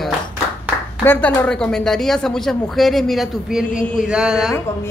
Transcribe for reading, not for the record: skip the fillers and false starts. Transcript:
Berta, ¿lo recomendarías a muchas mujeres? Mira tu piel bien cuidada.